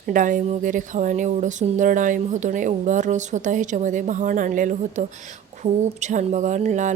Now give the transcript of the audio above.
डाळिंब वगैरे खावा आणि एवढं सुंदर डाळिंब होतं ना, एवढा रस होता ह्याच्यामध्ये, भावानं आणलेलं होतं. खूप छान बघा, लाल.